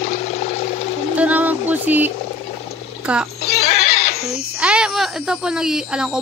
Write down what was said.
Ito naman po si Ka. Ay, ito po, alam ko.